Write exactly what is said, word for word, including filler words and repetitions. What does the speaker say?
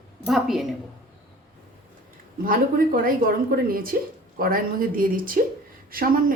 ভাপিয়ে নেব। ভালো করে কড়াই গরম করে নিয়েছি। কড়াইয়ের মধ্যে দিয়ে দিচ্ছি সামান্য।